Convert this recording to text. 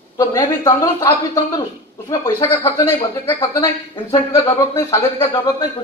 तो मैं भी तंदुरुस्त, आप भी तंदुरुस्त। उसमें पैसा का खर्च नहीं, बजट का खर्च नहीं, इंसेंटिव का जरूरत नहीं, सैलरी का जरूरत नहीं।